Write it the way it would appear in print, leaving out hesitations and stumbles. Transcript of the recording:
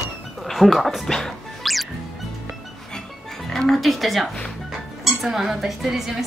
本かっつって。あ、持ってきたじゃん。いつもあなた独り占め。